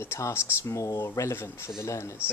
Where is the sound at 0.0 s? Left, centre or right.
Left.